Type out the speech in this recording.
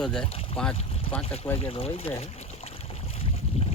જાય 5-5 વાગ્યા તો વહી જાય.